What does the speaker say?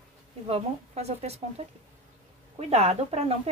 E vamos fazer o pesponto aqui. Cuidado pra não